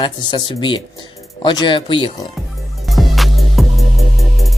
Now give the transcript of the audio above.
Все собі. Отже, поїхали.